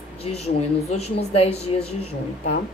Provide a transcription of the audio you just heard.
De junho, nos últimos 10 dias de junho, tá?